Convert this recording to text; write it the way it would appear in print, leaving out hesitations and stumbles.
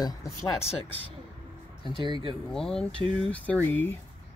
The flat six. And there you go. 1, 2, 3.